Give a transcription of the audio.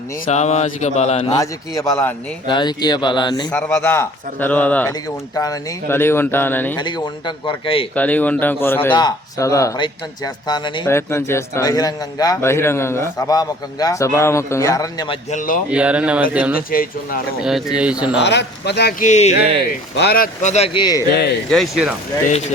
సామాజిక బలాన్ని, రాజకీయ బలాన్ని రాజకీయ బలాన్ని సర్వదా సర్వదా కలిగి ఉంటానని, కలిగి ఉంటానని, కలిగి ఉండటం కొరకై కలిగి ఉండటం కొరకై సదా సదా ప్రయత్నం చేస్తానని, ప్రయత్నం చేస్తాను. బహిరంగంగా, బహిరంగంగా, సభాముఖంగా, సభాముఖంగా ఈ అరణ్య మధ్యంలో ఈ అరణ్య మధ్యంలో ప్రతిజ్ఞ చేయుచున్నాను. చేయుచున్నాను. భారత్ మాతాకి జై. భారత్ మాతాకి జై. జై శ్రీరామ్. జై.